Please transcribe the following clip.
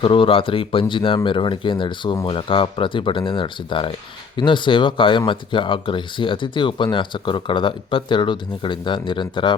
ರಾತ್ರಿ ಪಂಜಿನ ಮೆರವಣಿಗೆ ನಡೆಸುವ ಮೂಲಕ ಪ್ರತಿಭಟನೆ ನಡೆಸಿದ್ದಾರೆ. ಇನ್ನು ಸೇವಾ ಕಾಯಮಾತಿಗೆ ಆಗ್ರಹಿಸಿ ಅತಿಥಿ ಉಪನ್ಯಾಸಕರು ಕಳೆದ 22 ದಿನಗಳಿಂದ ನಿರಂತರ.